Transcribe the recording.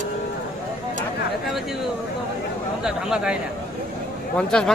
50।